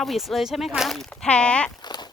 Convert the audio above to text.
วิสเลยใช่ไหมคะ แท้